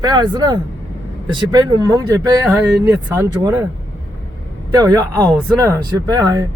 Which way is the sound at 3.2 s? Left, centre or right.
Centre.